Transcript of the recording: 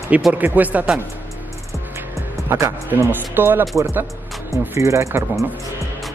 ¿Y por qué cuesta tanto? Acá tenemos toda la puerta en fibra de carbono.